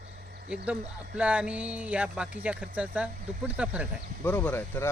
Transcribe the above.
एकदम आपला आणि या बाकीच्या खर्चाचा दुप्पटचा फरक आहे. बरोबर आहे. तर.